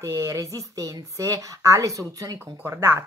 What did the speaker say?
Resistenze alle soluzioni concordate.